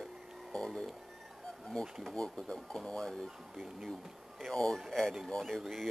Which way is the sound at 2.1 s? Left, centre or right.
Centre.